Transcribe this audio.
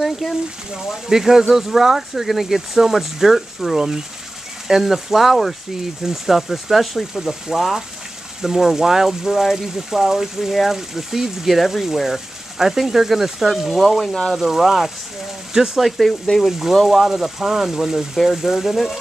Thinking? No, because those rocks are going to get so much dirt through them, and the flower seeds and stuff, especially for the phlox, the more wild varieties of flowers we have, the seeds get everywhere. I think they're going to start growing out of the rocks, just like they would grow out of the pond when there's bare dirt in it.